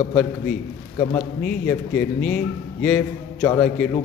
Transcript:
Կփրկվի, կմտնի եւ կելնի եւ ճարակելու։